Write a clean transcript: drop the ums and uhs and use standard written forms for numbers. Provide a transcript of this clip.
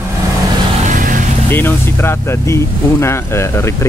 E non si tratta di una ripresa.